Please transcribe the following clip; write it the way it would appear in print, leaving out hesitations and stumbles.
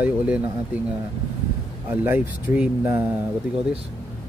Tayo uli ng ating live stream na, what do you call this?